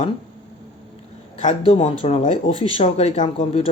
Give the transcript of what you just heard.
খাদ্য মন্ত্রণালয়, অফিস সহকারী কাম কম্পিউটার।